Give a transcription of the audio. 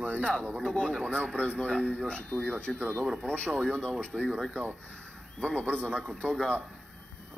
Je ispalo vrlo grubo, neoprezno i još je tu igrač Intera dobro prošao i onda ovo što je Igor rekao, vrlo brzo nakon toga.